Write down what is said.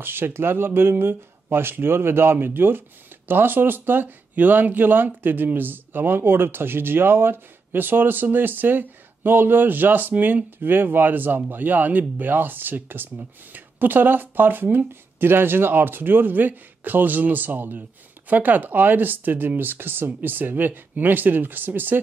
Çiçekler bölümü başlıyor ve devam ediyor. Daha sonrasında ylang ylang dediğimiz zaman orada bir taşıyıcı yağ var. Ve sonrasında ise ne oluyor? Jasmine ve vadi zamba, yani beyaz çiçek kısmı. Bu taraf parfümün direncini artırıyor ve kalıcılığını sağlıyor. Fakat iris dediğimiz kısım ise ve menekşe dediğimiz kısım ise